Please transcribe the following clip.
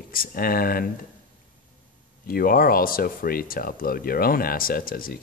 And you are also free to upload your own assets, as you